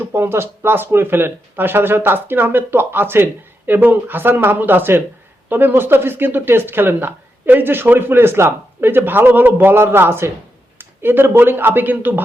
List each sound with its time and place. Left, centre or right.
0.0 s speech: right